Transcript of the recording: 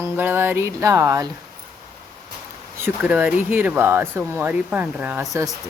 मंगळवारी लाल, शुक्रवारी हिरवा, सोमवारी पांढरा असं असतं.